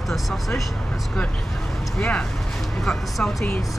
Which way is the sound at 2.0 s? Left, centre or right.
Centre.